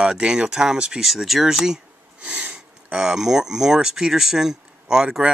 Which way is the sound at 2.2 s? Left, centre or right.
Right.